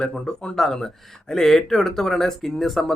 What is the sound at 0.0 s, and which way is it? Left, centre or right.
Speech, left.